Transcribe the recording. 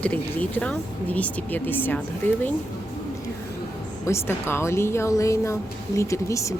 3 літра 250 гривень. Ось така олія олейна, літр 8.